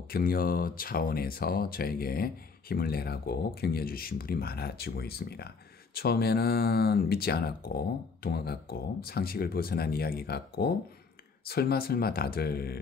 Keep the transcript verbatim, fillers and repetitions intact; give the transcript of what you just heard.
격려 차원에서 저에게 힘을 내라고 격려해 주신 분이 많아지고 있습니다. 처음에는 믿지 않았고 동화 같고 상식을 벗어난 이야기 같고 설마 설마 다들.